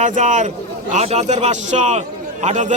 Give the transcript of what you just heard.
হাজার, 8500, 8000।